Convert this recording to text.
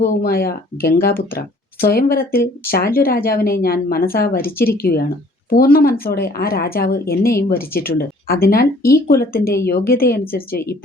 മായ ഗംഗാപുത്ര, സ്വയംവരത്തിൽ ശാല്വരാജാവിനെ ഞാൻ മനസാ വരിച്ചിരിക്കുകയാണ്. പൂർണ്ണ മനസ്സോടെ ആ രാജാവ് എന്നെയും വരിച്ചിട്ടുണ്ട്. അതിനാൽ ഈ കുലത്തിന്റെ യോഗ്യതയനുസരിച്ച്.